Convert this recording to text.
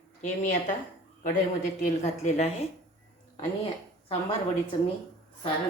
हे मी आता कढईमध्ये तेल घातलेलं आहे आणि सांबार वडीचं मी सारण.